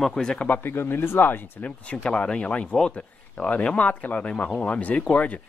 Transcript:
Coisa ia acabar pegando eles lá, gente. Você lembra que tinha aquela aranha lá em volta? Aquela aranha mata, aquela aranha marrom lá, misericórdia.